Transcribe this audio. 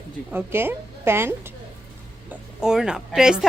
ওকে, pant, ওড়না। Price.